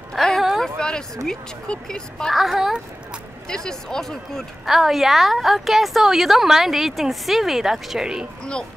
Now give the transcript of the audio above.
I prefer the sweet cookies, but this is also good. Oh yeah? Okay, so you don't mind eating seaweed actually? No.